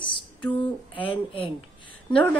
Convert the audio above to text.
To an end. No.